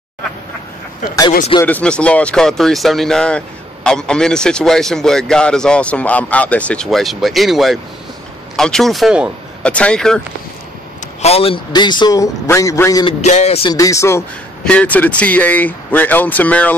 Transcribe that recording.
Hey, what's good? It's Mr. Large Car 379. I'm in a situation, but God is awesome. I'm out that situation. But anyway, I'm true to form. A tanker, hauling diesel, bringing the gas and diesel here to the TA. We're in Ellenton, Maryland.